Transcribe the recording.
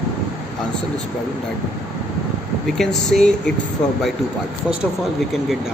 Answer this problem that we can say it by two parts. First of all, we can get the